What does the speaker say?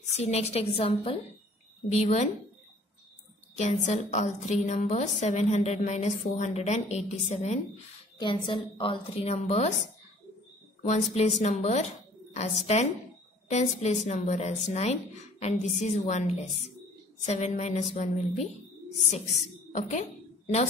See next example, B1, cancel all three numbers, 700 minus 487, cancel all three numbers, ones place number as 10, tens place number as 9, and this is 1 less. 7 minus 1 will be 6. Okay, now.